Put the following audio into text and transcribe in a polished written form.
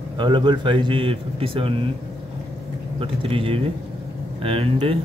Available 5G 57 43 GB and.